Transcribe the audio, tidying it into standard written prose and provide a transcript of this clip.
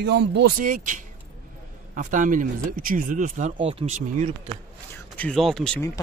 Bo'lsak, avtomobilimizni 300, do'stlar, 60 ming yuribdi. 360 ming.